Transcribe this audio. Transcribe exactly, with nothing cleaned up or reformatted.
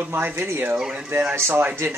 My video, and then I saw I didn't.